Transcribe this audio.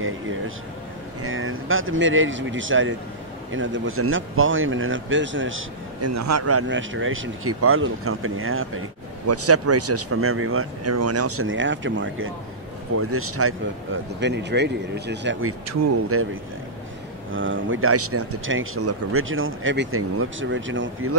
Years. And about the mid-'80s, we decided, you know, there was enough volume and enough business in the hot rod and restoration to keep our little company happy. What separates us from everyone else in the aftermarket for this type of the vintage radiators is that we've tooled everything. We die snapped the tanks to look original. Everything looks original. If you look